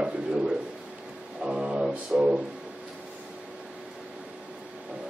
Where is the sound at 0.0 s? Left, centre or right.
Right.